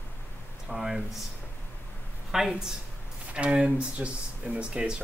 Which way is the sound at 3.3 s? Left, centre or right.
Centre.